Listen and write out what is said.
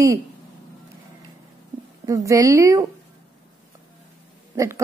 The value that